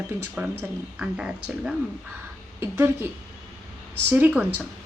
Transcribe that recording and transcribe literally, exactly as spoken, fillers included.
కల్పించుకోవడం జరిగింది. అంటే యాక్చువల్గా ఇద్దరికి చెరి కొంచెం.